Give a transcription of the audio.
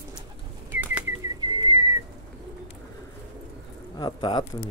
A ta to nie.